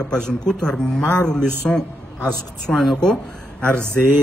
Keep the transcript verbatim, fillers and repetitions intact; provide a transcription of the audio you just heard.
Page-ny Koto, ary maro leçon azoko tsoahina koa ary zay.